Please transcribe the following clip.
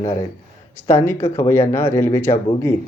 आहेत. स्थानिक खवय्यांना रेल्वेच्या बोगीत.